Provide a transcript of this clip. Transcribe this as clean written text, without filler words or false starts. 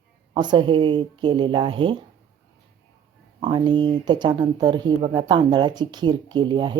असं हे केलेलं आहे. आणि त्याच्यानंतर ही बघा तांदळाची खीर केली आहे.